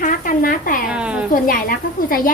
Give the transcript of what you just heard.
กันนะ แต่ส่วนใหญ่แล้วก็คือจะแย